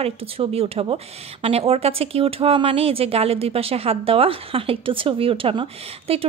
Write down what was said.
আর একটু ছবি উঠাবো। মানে ওর কাছে কিউট হওয়া মানে এই যে গালে দুই পাশে হাত দেওয়া আর একটু ছবি উঠানো। তো একটু।